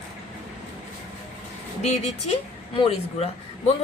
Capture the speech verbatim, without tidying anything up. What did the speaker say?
দিয়ে দিচ্ছি মরিচ গুঁড়া। বন্ধু।